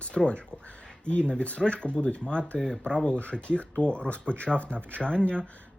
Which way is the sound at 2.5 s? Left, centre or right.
Centre.